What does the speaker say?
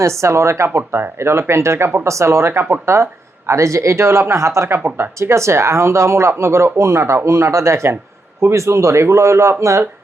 সালোয়ারের কাপড়টা, এটা হলো প্যান্টের কাপড়টা, সালোয়ারের কাপড়টা। আর এই যে এটা হলো আপনার হাতার কাপড়টা, ঠিক আছে। এখন হলো আপনার ওড়নাটা দেখেন খুবই সুন্দর। এগুলো হলো আপনার